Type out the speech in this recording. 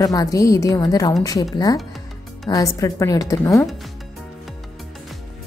மாதிரி இதையும் வந்து ரவுண்ட் ஷேப்பில் ஸ்ப்ரெட் பண்ணி எடுத்துடணும்.